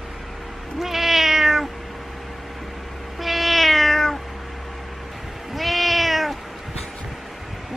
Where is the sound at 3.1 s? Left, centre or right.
Centre.